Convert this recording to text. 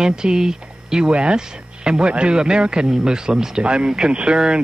Anti-U.S.? And what do American Muslims do? I'm concerned.